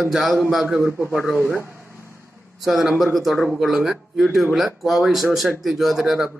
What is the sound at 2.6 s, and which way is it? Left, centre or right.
Speech, centre.